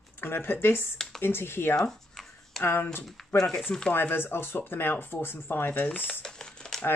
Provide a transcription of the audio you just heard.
I'm going to put this into here, and when I get some fivers, I'll swap them out for some fivers.